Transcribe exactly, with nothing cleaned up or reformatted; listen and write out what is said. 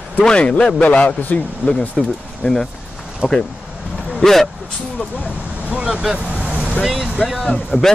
Dwayne, let Bella out because she looking stupid in there. Okay. Yeah. Tula what? Tula Bethesda.